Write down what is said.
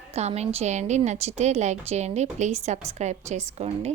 Comment చేయండి, నచ్చితే like చేయండి, ప్లీజ్ సబ్స్క్రైబ్ చేసుకోండి.